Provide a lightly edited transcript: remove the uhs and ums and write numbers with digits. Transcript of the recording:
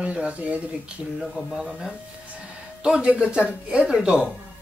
가서 애들이 기르고 먹으면 또 이제 그 애들도.